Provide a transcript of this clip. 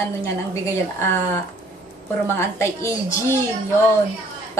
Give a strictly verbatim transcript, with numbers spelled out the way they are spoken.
Ano niyan, ang bigay yan, ah, puro mga anti-aging, yon.